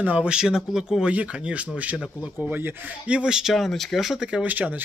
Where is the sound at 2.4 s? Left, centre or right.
Right.